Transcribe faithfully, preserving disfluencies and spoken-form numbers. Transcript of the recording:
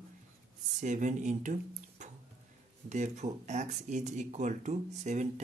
seven into four. Therefore x is equal to seven.